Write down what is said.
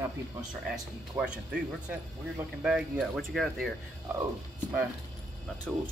Now people are going to start asking you questions. Dude, what's that weird looking bag you got? What you got there? Oh, it's my tools.